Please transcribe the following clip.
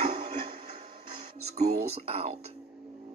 School's out.